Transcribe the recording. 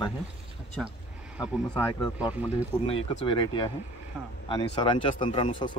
आहे. हा पूर्ण 6 एकर प्लॉटमध्ये पूर्ण एकच व्हेरायटी आहे आणि सरांच्याच तंत्रानुसार.